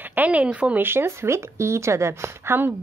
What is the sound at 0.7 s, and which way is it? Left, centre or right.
A woman's voice, right.